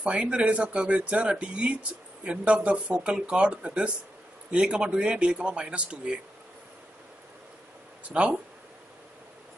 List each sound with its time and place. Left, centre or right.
0.0 s a man's voice: centre
8.0 s speech: centre